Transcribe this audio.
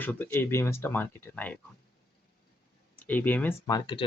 এই বিএমএসটা মার্কেটে নাই এখন, এই বিএমএস মার্কেটে।